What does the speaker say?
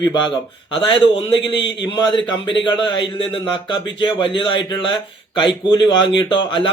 വിഭാഗം. അതായത് ഒന്നുകിൽ ഈ ഇമ്മാതിരി കമ്പനികളുടെ കയ്യിൽ നിന്ന് നക്കാപ്പിച്ച് വലിയതായിട്ടുള്ള കൈക്കൂലി വാങ്ങിയിട്ടോ അല്ല.